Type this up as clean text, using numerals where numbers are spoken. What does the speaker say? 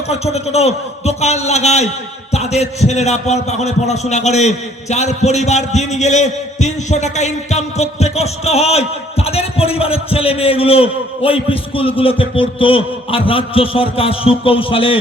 ছোট ছোট দোকান লাগায়, তাদের ছেলেরা ওখানে পড়াশোনা করে। যার পরিবার দিন গেলে 300 টাকা ইনকাম করতে কষ্ট হয়, তাদের পরিবারের ছেলে মেয়েগুলো ওই স্কুলগুলোতে পড়তো। আর রাজ্য সরকার সুকৌশলে।